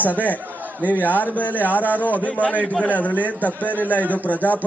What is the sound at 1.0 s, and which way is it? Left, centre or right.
Speech, left.